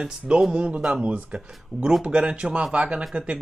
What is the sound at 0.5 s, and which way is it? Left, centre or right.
Speech, right.